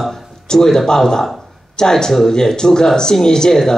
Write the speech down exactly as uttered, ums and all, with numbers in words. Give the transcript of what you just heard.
诸位的报道，在此也祝贺新一届的。